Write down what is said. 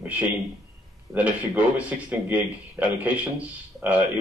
machine. Then if you go with 16 gig allocations, it